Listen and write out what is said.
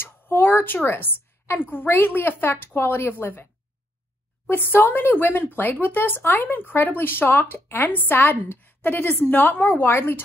torturous and greatly affect quality of living. With so many women plagued with this, I am incredibly shocked and saddened that it is not more widely